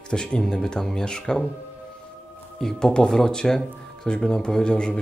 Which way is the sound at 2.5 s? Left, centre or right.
Centre.